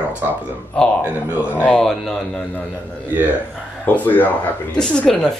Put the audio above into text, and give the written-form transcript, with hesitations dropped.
On top of them. Oh. In the middle of the night. Oh, no, no, no, no, no, no. Yeah. Hopefully that don't happen either. This is good enough.